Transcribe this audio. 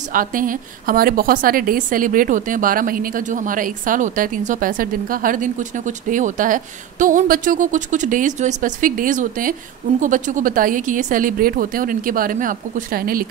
आते हैं, हमारे बहुत सारे डेज सेलिब्रेट होते हैं। 12 महीने का जो हमारा एक साल होता है, 365 दिन का, हर दिन कुछ ना कुछ डे होता है। तो उन बच्चों को कुछ कुछ डेज जो स्पेसिफिक डेज होते हैं उनको बच्चों को बताइए कि ये सेलिब्रेट होते हैं और इनके बारे में आपको कुछ लाइनें लिख।